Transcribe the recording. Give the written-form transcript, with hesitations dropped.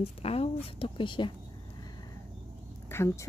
아우, 스토켓이야. 강추.